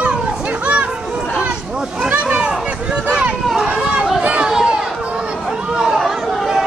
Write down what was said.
Людей!